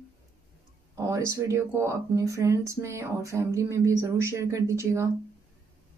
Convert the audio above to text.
और इस वीडियो को अपने फ्रेंड्स में और फैमिली में भी ज़रूर शेयर कर दीजिएगा।